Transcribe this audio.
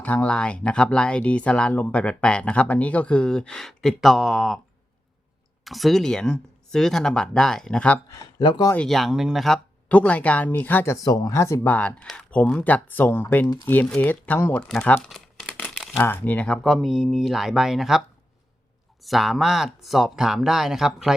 ทาง Line นะครับ Line ID สลานลม888นะครับ อันนี้ก็คือติดต่อ ซื้อเหรียญซื้อธนบัตรได้นะครับ แล้วก็อีกอย่างหนึ่งนะครับ ทุกรายการมีค่าจัดส่ง 50 บาท ผมจัดส่งเป็น EMS ทั้งหมดนะครับ นี่นะครับก็มีหลายใบนะครับ สามารถสอบถามได้นะครับใคร